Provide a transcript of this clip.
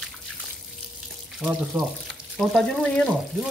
Ó, pessoal. Então tá diluindo, ó.